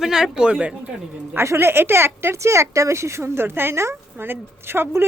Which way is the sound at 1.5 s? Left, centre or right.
Right.